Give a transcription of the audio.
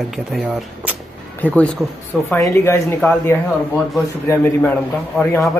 लग गया था यार, फेंको इसको। So finally guys निकाल दिया है और बहुत बहुत शुक्रिया मेरी मैडम का। और यहाँ पर।